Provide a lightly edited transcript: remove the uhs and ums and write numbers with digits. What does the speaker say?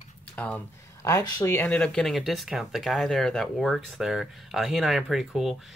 I actually ended up getting a discount. The guy there that works there, he and I are pretty cool.